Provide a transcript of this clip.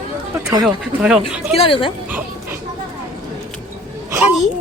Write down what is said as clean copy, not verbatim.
저요, 저요. 기다려주세요. 찬이.